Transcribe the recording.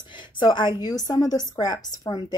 So I used some of the scraps from